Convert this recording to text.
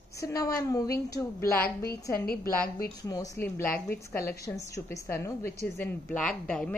So now I'm moving to black beads అండి. Black beads, mostly black beads collections చూపిస్తాను, which is in black diamond.